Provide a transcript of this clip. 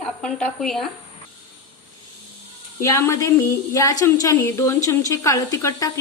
आपण टाकूया. यामध्ये मी या चमच्याने 2 चमचे काळं तिखट टाकले.